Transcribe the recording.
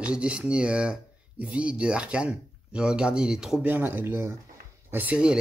J'ai dessiné Vi de Arcane. J'ai regardé, il est trop bien. La série, elle